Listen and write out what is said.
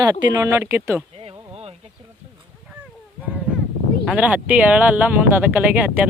ಹತ್ತಿ ನೋಡಿ ನೋಡಿ ಕಿತ್ತು. ಅಂದ್ರೆ ಹತ್ತಿ ಎಳಲ್ಲ ಮುಂದೆ, ಅದಕ್ಕಲೆಗೆ ಹತ್ತಿ.